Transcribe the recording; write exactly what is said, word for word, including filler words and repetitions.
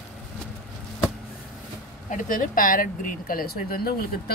அடுத்தது farad green colour. So இது வந்து உங்களுக்கு.